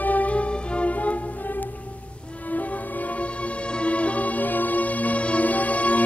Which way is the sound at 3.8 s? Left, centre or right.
Left.